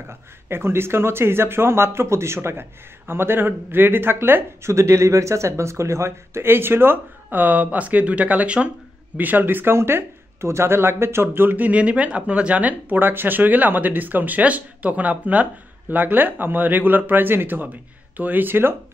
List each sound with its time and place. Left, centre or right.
0.5 s speech: right
4.6 s speech: right